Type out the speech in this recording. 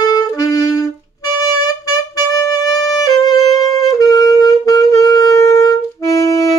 (no speech)